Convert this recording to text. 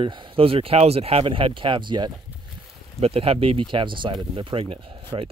Those are cows that haven't had calves yet, but that have baby calves inside of them. They're pregnant, right?